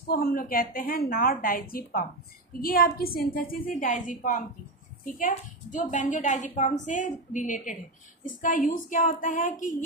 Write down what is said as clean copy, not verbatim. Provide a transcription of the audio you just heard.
को हम लोग कहते हैं नॉरडाइजीपाम। ये आपकी सिंथेसिस है डाइजीपाम की, ठीक है, जो बेंजोडाइजीपाम से रिलेटेड है। इसका यूज़ क्या होता है कि